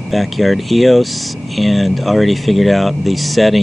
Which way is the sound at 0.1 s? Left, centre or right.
Centre.